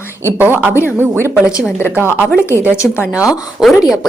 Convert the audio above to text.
இப்போ அபிராமி உயிர் பழச்சி வந்திருக்கா. அவளுக்கு ஏதாச்சும் பண்ணா ஒரேடியா.